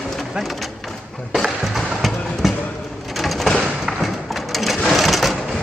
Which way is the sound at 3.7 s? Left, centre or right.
Centre.